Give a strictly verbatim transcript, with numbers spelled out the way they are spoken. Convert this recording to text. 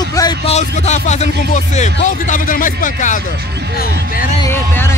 O play pause que eu tava fazendo com você, qual que tava dando mais pancada? Pera aí, pera aí.